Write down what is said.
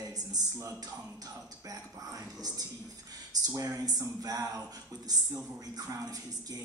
And slug tongue tucked back behind his teeth, swearing some vow with the silvery crown of his gaze.